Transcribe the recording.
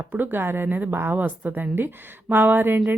అప్పుడు గారె అనేది బాగా వస్తుందండి. మా వారు ఏంటంటే.